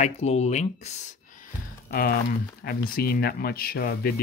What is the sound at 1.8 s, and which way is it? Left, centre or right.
Speech, left.